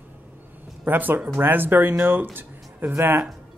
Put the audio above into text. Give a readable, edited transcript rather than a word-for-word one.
Perhaps a raspberry note that